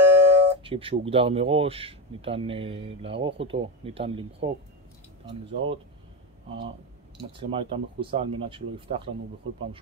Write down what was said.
צ'יפ שהוגדר מראש, ניתן לערוך אותו, ניתן למחוק, ניתן לזהות. המצלמה הייתה מכוסה על מנת שלא יפתח לנו בכל פעם.